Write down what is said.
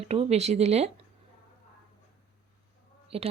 একটু বেশি দিলে এটা।